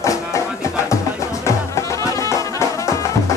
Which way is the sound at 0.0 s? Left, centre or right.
Left.